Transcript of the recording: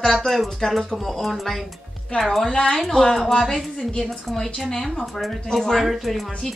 Trato de buscarlos como online. Claro, online o a veces en tiendas como H&M o Forever 21. O Forever 21. Sí.